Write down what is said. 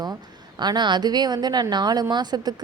ஆனால் அதுவே வந்து நான் 4 மாதத்துக்கு.